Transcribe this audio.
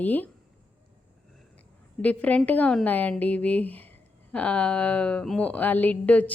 డిఫరెంట్గా ఉన్నాయండి ఇవి. ఆ లిడ్ వచ్చి.